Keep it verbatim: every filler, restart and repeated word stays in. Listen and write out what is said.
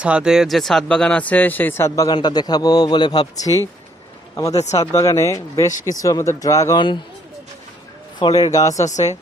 ছাদের যে ছাদ বাগান আছে সেই ছাদ বাগানটা দেখাবো বলে ভাবছি। আমাদের ছাদ বাগানে বেশ কিছু আমাদের ড্রাগন ফলের গাছ আছে।